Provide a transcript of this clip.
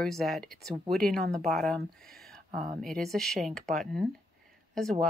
Rosette. It's wooden on the bottom. It is a shank button as well.